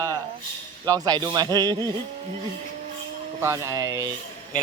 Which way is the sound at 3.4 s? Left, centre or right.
Centre.